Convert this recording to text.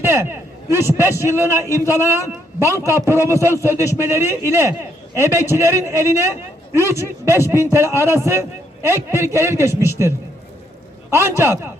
3-5 yıllığına imzalanan banka promosyon sözleşmeleri ile emekçilerin eline 3-5 bin TL arası ek bir gelir geçmiştir. Ancak